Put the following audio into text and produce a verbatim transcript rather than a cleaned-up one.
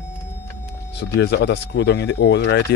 So there's the other screw down in the hole right here.